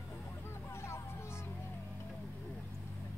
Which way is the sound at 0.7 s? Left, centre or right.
Left.